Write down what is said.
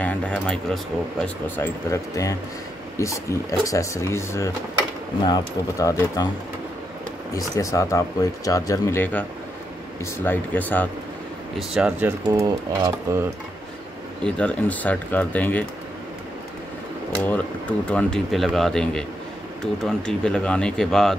Stand है microscope का, इसको साइड पर रखते हैं। इसकी एक्सेसरीज़ मैं आपको बता देता हूँ। इसके साथ आपको एक चार्जर मिलेगा इस लाइट के साथ। इस चार्जर को आप इधर इंसर्ट कर देंगे और 220 पे लगा देंगे। 220 पे लगाने के बाद।